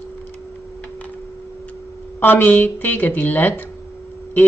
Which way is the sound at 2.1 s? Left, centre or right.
Left.